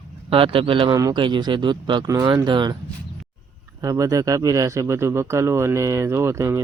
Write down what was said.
આ તપેલામાં મુકાઈ ગયું છે દૂધ પાકનું આંધણ. આ બધા કાપી રહ્યા છે બધું બકાલું. અને જુઓ તમે.